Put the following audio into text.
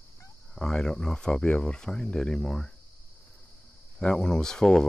I don't know if I'll be able to find any more. That one was full of